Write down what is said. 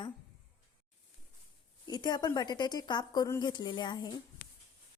इथे आपण बटाट्याचे काप करून घेतलेले आहे.